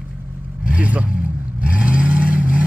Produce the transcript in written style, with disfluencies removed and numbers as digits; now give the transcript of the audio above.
Pizda.